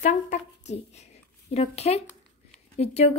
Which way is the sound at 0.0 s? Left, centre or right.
Left.